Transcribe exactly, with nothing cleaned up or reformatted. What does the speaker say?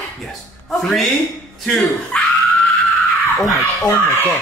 Yes. Okay. Three, two. Oh my, oh my God.